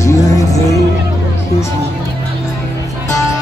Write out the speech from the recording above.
You ain't here, kiss me.